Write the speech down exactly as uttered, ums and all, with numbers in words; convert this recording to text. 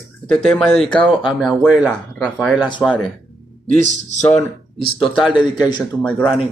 Este tema es dedicado a mi abuela, Rafaela Suárez. This song is total dedication to my granny.